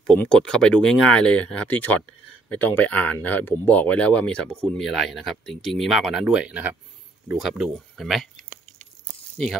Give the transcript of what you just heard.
ผมกดเข้าไปดูง่ายๆเลยนะครับ ที่ช็อตไม่ต้องไปอ่านนะครับ ผมบอกไว้แล้วว่ามีสรรพคุณมีอะไรนะครับ จริงๆมีมากกว่านั้นด้วยนะครับ ดูครับดูเห็นไหม นี่ครับ